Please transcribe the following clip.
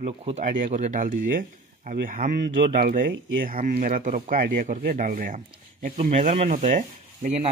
लोग खुद आइडिया करके डाल दीजिए। अभी हम जो डाल रहे हैं ये हम मेरा तरफ का आइडिया करके डाल रहे हैं। हम एक तो मेजरमेंट होता है, लेकिन।